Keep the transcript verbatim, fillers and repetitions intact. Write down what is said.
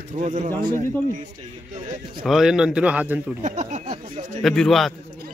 हाँ ये नंतिनो हाथ जन तोड़ी ये बिरुवा हाथ।